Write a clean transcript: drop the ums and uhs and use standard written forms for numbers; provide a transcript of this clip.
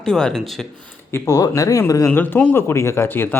ஆக்டிவாக இருந்துச்சு. இப்போது நிறைய மிருகங்கள் தூங்கக்கூடிய காட்சியை தான்.